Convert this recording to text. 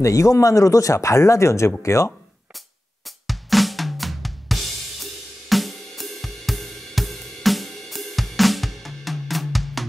네, 이것만으로도 제가 발라드 연주해 볼게요.